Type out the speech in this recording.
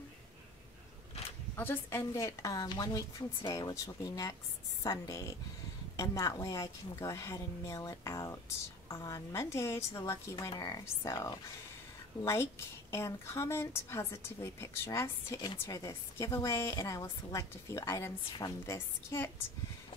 I'll just end it 1 week from today, which will be next Sunday, and that way I can go ahead and mail it out on Monday to the lucky winner. So like and comment Pawsitively Picturesque to enter this giveaway, and I will select a few items from this kit.